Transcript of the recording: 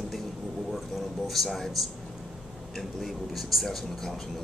Things we're working on both sides, and believe we'll be successful in accomplishing.